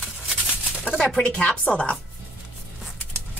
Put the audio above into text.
Look at that pretty capsule, though.